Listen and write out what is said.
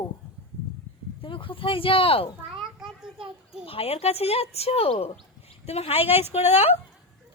তুমি কোথায় যাও? ভাইয়ের কাছে যাচ্ছ। তুমি হাই গাইস করে দাও।